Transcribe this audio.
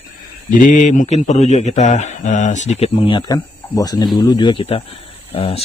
Jadi mungkin perlu juga kita sedikit mengingatkan bahwasanya dulu juga kita.